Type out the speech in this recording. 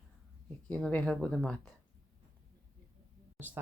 Який воно вигляд буде мати.